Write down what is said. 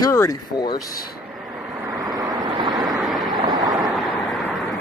Security force.